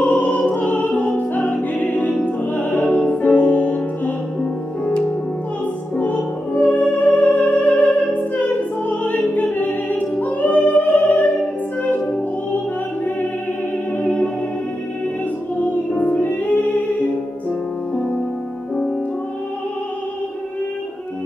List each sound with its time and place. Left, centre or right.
0.0 s opera: left
0.5 s music: left
5.9 s music: left
14.0 s music: left
15.6 s music: left